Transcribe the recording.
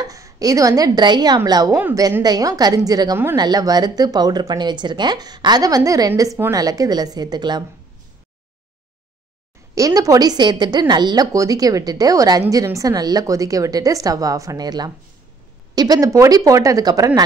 இது வந்து ட்ரை ஆம்லாவும் வெந்தயம் கரிஞ்சீரகமும் நல்லா வறுத்து பவுடர் பண்ணி வச்சுருக்கேன். அதை வந்து 2 ஸ்பூன் அளவுக்கு இதில் சேர்த்துக்கலாம். இந்த பொடி சேர்த்துட்டு நல்லா கொதிக்க விட்டுட்டு ஒரு 5 நிமிஷம் நல்லா கொதிக்க விட்டுட்டு ஸ்டவ் ஆஃப் பண்ணிடலாம். இப்போ இந்த பொடி போட்டதுக்கப்புறம்